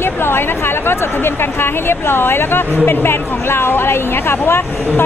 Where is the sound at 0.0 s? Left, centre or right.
Left.